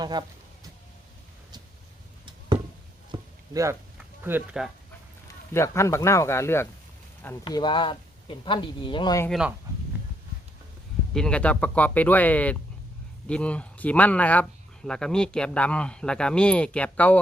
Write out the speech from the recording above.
นะครับ เลือกพืชกะ เลือกพันธุ์บักนาวกะเลือกอันที่ว่าเป็นพันธุ์ดีๆอย่างน้อยพี่น้อง ดินก็จะประกอบไปด้วย ดินขี้มันนะครับ แล้วก็มีแกบดำแล้วก็มีแกบเก่า